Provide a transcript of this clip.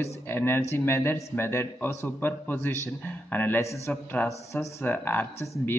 Energy methods, method of superposition, analysis of trusses, arches,